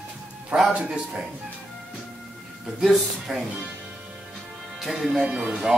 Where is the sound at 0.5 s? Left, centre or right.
Centre.